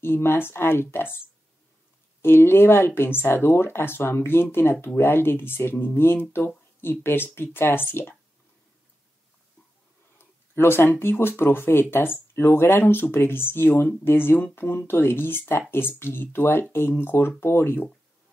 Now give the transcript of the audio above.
y más altas. Eleva al pensador a su ambiente natural de discernimiento y perspicacia. Los antiguos profetas lograron su previsión desde un punto de vista espiritual e incorpóreo.